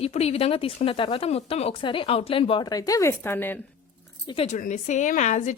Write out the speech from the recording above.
ఇప్పుడు ఈ విధంగా తీసుకున్న తర్వాత మొత్తం ఒకసారి అవుట్లైన్ బార్డర్ అయితే వేస్తాను నేను. ఇక్కడ చూడండి, same as it.